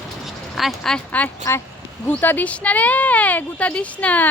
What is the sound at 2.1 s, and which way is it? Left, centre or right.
Speech, left.